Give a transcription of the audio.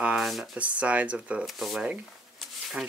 On the sides of the leg. Kind of